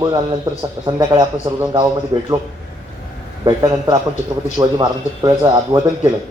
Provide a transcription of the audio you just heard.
आल्यानंतर संध्याकाळी आपण सर्वजण गावामध्ये भेटलो. भेटल्यानंतर आपण छत्रपती शिवाजी महाराजांच्या पुतळ्याचं अभिवादन केलं.